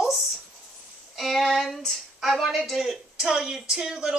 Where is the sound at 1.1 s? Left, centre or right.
Centre.